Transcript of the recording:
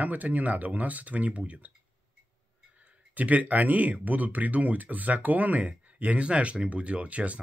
Нам это не надо, у нас этого не будет. Теперь они будут придумывать законы. Я не знаю, что они будут делать, честно.